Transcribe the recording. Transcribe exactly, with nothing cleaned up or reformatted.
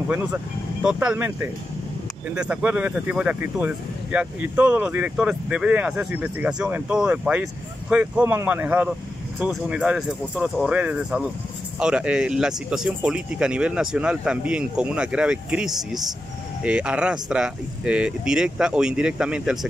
FENUSA, totalmente en desacuerdo en este tipo de actitudes, y, a, y todos los directores deberían hacer su investigación en todo el país, cómo han manejado sus unidades ejecutoras o redes de salud. Ahora, eh, la situación política a nivel nacional también con una grave crisis eh, arrastra eh, directa o indirectamente al sector.